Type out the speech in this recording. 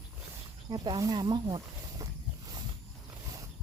แล้วไปเอาน้ำมาหด